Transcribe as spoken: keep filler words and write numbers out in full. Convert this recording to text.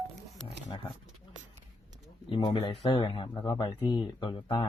นะครับ Immobilizer นะครับ แล้วก็ไปที่ Toyota.